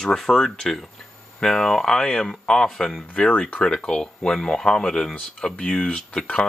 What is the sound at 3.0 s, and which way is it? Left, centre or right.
Speech, centre.